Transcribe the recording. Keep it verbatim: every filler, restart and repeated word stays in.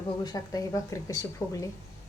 बघू शकता ही भाकरी कशी फुगली.